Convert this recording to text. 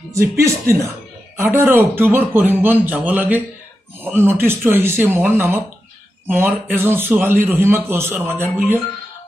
যে পিছদিনা 18 অক্টোবৰ কৰিমগঞ্জ যাব লাগে, নটিচটো আহিছে মোৰ নামত, মোৰ এজন ছোৱালী ৰহিমা কৌচৰ মাজাৰ ভূঞা।